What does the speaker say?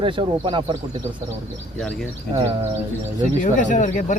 ಸುರೇಶ್ ಅವರು open offer ಕೊಟ್ಟಿದ್ರು sir ಅವ್ರಿಗೆ. ಯಾರಿಗೆ? ಯೋಗೇಶ್ವರ್. ಅವ್ರಿಗೆ.